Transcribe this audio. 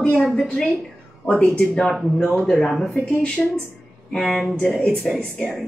They have the trait, or they did not know the ramifications, and it's very scary.